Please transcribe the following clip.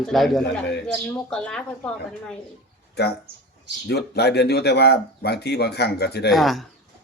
หลายเดือน เดือนมกราค่อยพอกันใหม่อีก ก็หยุดหลายเดือนอยู่แต่ว่าบางที่บางครั้งก็สิได้